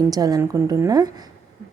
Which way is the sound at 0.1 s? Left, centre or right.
Centre.